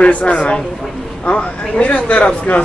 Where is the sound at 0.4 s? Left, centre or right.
Centre.